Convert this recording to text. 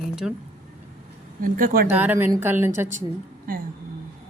చూడు. వెనక. దారం వెనకాల నుంచి వచ్చింది.